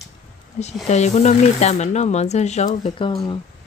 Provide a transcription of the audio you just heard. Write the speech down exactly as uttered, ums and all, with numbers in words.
Chỉ tao cũng nó mi ta mà nó món rau rau phải con.